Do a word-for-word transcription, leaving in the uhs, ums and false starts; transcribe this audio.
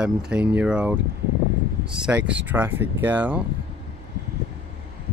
seventeen-year-old sex traffic girl.